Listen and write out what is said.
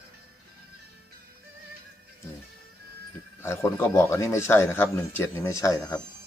นี่ หลายคนก็บอกอันนี้ไม่ใช่นะครับ17นี่ไม่ใช่นะครับ